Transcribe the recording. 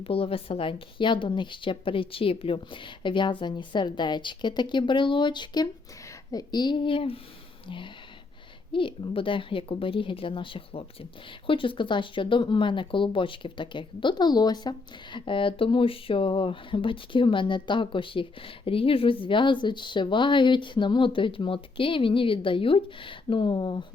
Було веселеньких. Я до них ще причіплю в'язані сердечки, такі брелочки, і буде як оберіги для наших хлопців. Хочу сказати, що до мене колобочків таких додалося, тому що батьки в мене також їх ріжуть, зв'язують, зшивають, намотують мотки, мені віддають. Ну,